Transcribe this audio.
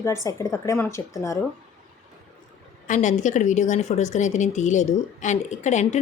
ఘాట్స్ ఎక్కడికక్కడే మనకు చెప్తున్నారు. అండ్ అందుకే అక్కడ వీడియో కానీ ఫొటోస్ కానీ అయితే నేను తీయలేదు. అండ్ ఇక్కడ ఎంట్రన్స్.